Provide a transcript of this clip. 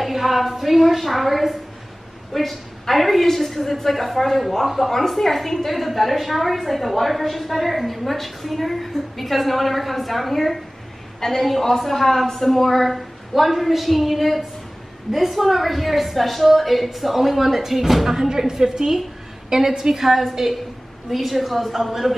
You have three more showers, which I never use just because it's like a farther walk, but honestly, I think they're the better showers. Like the water pressure's better and they're much cleaner because no one ever comes down here. And then you also have some more laundry machine units. This one over here is special. It's the only one that takes 150, and it's because it leaves your clothes a little bit.